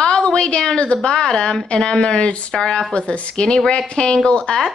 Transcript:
All the way down to the bottom, and I'm going to start off with a skinny rectangle up.